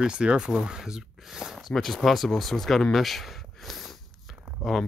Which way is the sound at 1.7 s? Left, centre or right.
Centre.